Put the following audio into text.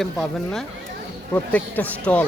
পাবেন না, প্রত্যেকটা স্টল।